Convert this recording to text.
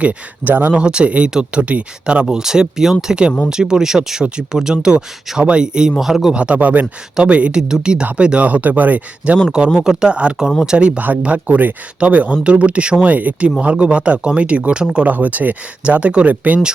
জানানো হচ্ছে এই তথ্যটি। তারা বলছে, পিয়ন থেকে মন্ত্রিপরিষদ সচিব পর্যন্ত সবাই এই মহার্ঘ ভাতা পাবেন। তবে এটি দুটি ধাপে দেওয়া হতে পারে, যেমন কর্মকর্তা আর কর্মচারী ভাগ ভাগ করে। তবে অন্তর্বর্তী সময়ে একটি মহার্ঘ ভাতা কমিটি গঠন করা হয়েছে, যাতে করে পেনশন।